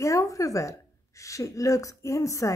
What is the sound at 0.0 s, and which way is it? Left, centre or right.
A woman's voice, left.